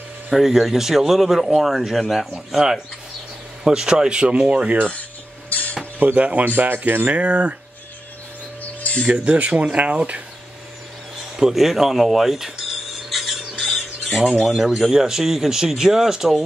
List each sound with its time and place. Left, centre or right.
0.3 s speech: centre; by 4.7 s right
5.5 s a sound: left
5.9 s speech: right
7.2 s speech: right
9.0 s speech: right
11.3 s speech: centre
13.1 s a sound: centre
14.4 s speech: centre